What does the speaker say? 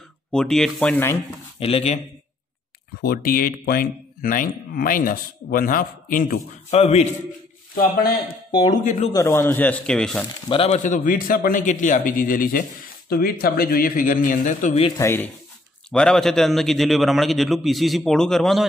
48.9, એટલે કે 48.9 minus one half into હવે વિડ્થ. તો આપણે પહોળું કેટલું કરવાનું છે એક્સકેવેશન, બરાબર છે? તો વિડ્થ આપણને કેટલી આપી દીધેલી છે? તો વિડ્થ આપણે જોઈએ ફિગરની અંદર, તો વિડ્થ આવી રહી, બરાબર છે? તો એમને કીધેલું એ પ્રમાણે કે જેટલું પીસીસી પહોળું કરવાનું હોય.